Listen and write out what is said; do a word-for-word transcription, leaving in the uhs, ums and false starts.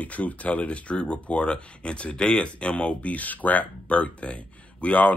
Truth Teller, the Street Reporter, and today is M O B Scrap birthday. We all